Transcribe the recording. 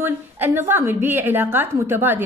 النظام البيئي علاقات متبادلة.